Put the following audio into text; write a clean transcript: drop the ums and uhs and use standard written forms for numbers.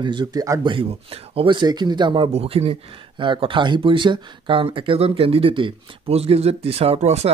নিযুক্তি আগবাঢ়িব। অৱশ্যে এইখিনিতে আমাৰ বহুখিনি কথা আহি পৰিছে, কাৰণ একেজন কেণ্ডিডেটেই পষ্ট গ্ৰেজুৱেট টিচাৰতো আছে।